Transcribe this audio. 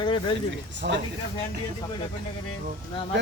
মালিকরা ফ্যান দিয়ে দিব, এটা কোনটা করে?